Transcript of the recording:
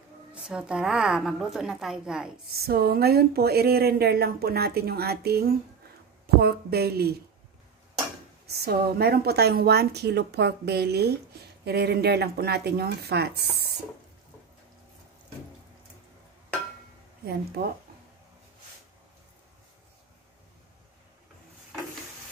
So tara, magluto na tayo guys. So ngayon po, i-render lang po natin yung ating pork belly. So meron po tayong 1 kilo pork belly. I-render lang po natin yung fats. Ayan po.